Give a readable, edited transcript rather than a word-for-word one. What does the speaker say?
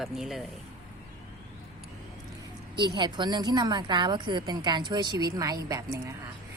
แบบนี้เลย อีกเหตุผลหนึ่งที่นำมากราฟก็คือเป็นการช่วยชีวิตไม้อีกแบบหนึ่งนะคะ